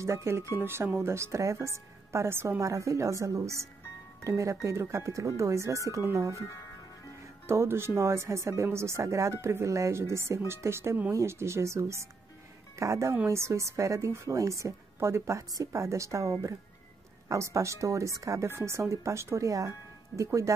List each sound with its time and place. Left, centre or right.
0.0 s a woman's voice: right
6.3 s speech: left
7.4 s a woman's voice: right